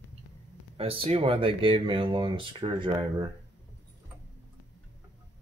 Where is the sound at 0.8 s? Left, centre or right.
Right.